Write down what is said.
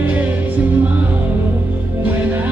Tomorrow when I.